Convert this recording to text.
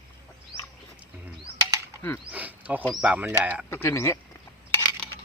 ก็คนปากมันใหญ่อ่ะ ก็กินอย่างนี้